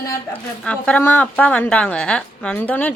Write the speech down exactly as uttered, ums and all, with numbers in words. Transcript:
அப்புறமா அப்பா வந்தாங்க. வந்தோடனே.